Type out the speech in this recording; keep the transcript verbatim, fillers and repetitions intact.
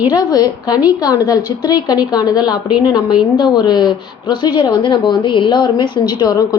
இரவு கனி காணுதல், சித்திரை கனி காணுதல் அப்படின்னு நம்ம இந்த ஒரு ப்ரொசீஜரை வந்து நம்ம வந்து எல்லோருமே செஞ்சுட்டு வரோம்.